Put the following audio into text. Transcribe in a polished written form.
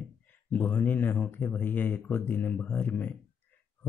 बोहनी न होखे भैया एको दिन भर में।